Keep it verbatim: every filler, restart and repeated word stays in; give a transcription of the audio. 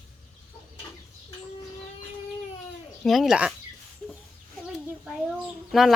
ยังอีหละ นอน.